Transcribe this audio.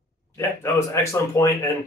Yeah, that was an excellent point. And